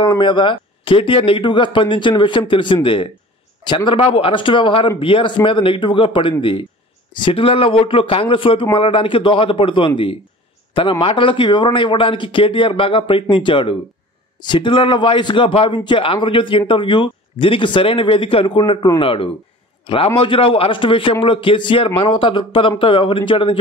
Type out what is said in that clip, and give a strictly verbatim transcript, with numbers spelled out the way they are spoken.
మీద కేటీఆర్ నెగిటివ్గా స్పందించిన విషయం తెలిసిందే. చంద్రబాబు అరెస్టు వ్యవహారం బీఆర్ఎస్ మీద నెగిటివ్గా పడింది. సిటీలలో ఓట్లు కాంగ్రెస్ వైపు మళ్లడానికి దోహదపడుతోంది. తన మాటలకు వివరణ ఇవ్వడానికి కేటీఆర్ బాగా ప్రయత్నించాడు. సిటీలర్ల వాయిస్గా భావించే ఆంధ్రజ్యోతి ఇంటర్వ్యూ దీనికి సరైన వేదిక అనుకున్నట్లున్నాడు. రామోజీరావు అరెస్టు విషయంలో కేసీఆర్ మానవతా దృక్పథంతో వ్యవహరించాడని.